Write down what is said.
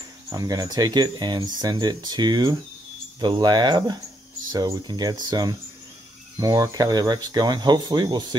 I'm going to take it and send it to the lab so we can get some more Cattleya Rex going. Hopefully we'll see